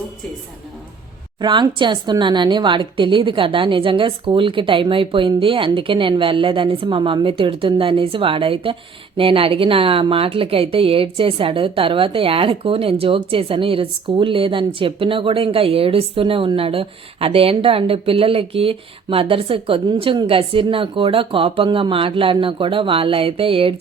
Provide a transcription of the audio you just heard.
చేశాను. ప్రాంక్ చేస్తున్నానని వాడికి తెలియదు కదా. నిజంగా స్కూల్కి టైం అయిపోయింది, అందుకే నేను వెళ్ళలేదనేసి మా మమ్మీ తిడుతుందనేసి వాడైతే నేను అడిగిన మాటలకైతే ఏడ్చేశాడు. తర్వాత ఏడకు నేను జోక్ చేశాను, ఈరోజు స్కూల్ లేదని చెప్పినా కూడా ఇంకా ఏడుస్తూనే ఉన్నాడు. అదేంటో అండి, పిల్లలకి మదర్స్ కొంచెం గసిరినా కూడా కోపంగా మాట్లాడినా కూడా వాళ్ళైతే.